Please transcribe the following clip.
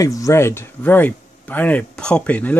Red, very, I don't know, popping. They